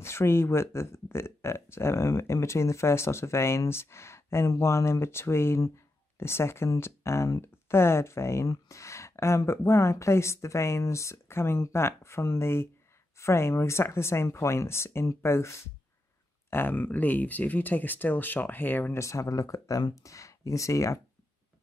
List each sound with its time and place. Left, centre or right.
0.0 s speech: left
7.4 s speech: left
16.4 s speech: left
18.9 s speech: left